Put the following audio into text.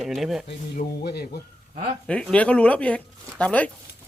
อยู่นี่พี่ เฮ้ยมีรูเว้ยเอกเว้ย ฮะ เฮ้ยเรือเขารู้แล้วพี่เอกตามเลย